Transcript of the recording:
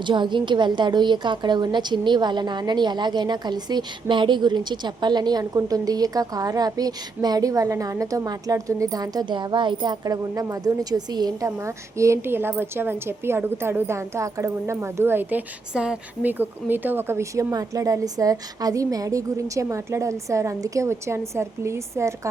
జాగింగ్కి వెళ్తాడు. ఇక అక్కడ ఉన్న చిన్ని వాళ్ళ నాన్నని ఎలాగైనా కలిసి మ్యాడీ గురించి చెప్పాలని అనుకుంటుంది. ఇక కారు ఆపి మ్యాడీ వాళ్ళ నాన్నతో మాట్లాడుతుంది. దాంతో దేవా అయితే అక్కడ ఉన్న మధుని చూసి ఏంటమ్మా ఏంటి ఇలా వచ్చావని చెప్పి అడుగుతాడు. దాంతో అక్కడ ఉన్న మధు అయితే సార్ మీతో ఒక విషయం మాట్లాడాలి సార్, అది మ్యాడీ గురించే మాట్లాడాలి సార్, అందుకే వచ్చాను sir, please sir.